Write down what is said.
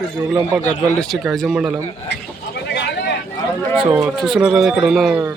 Jogulamba Gadwal district Ieeja మండలం. So చూస్తున్నారు కదా, ఇక్కడ ఉన్న.